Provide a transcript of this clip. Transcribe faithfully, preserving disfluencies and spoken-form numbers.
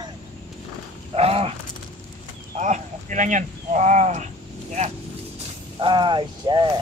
Ah. Ah. Okay lang yan. Oh. Ah. Yan na. Ah, shit.